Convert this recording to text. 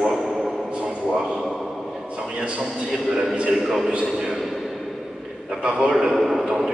Sans voir, sans rien sentir de la miséricorde du Seigneur. La parole entendue.